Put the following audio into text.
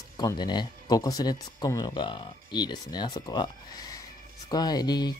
っ込んでね、5コスで突っ込むのがいいですね、あそこは。そこはエリ。